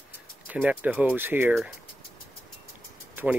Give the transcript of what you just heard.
Connect the hose here, 20